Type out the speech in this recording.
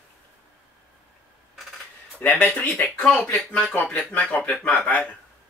La batterie était complètement, complètement, complètement à terre.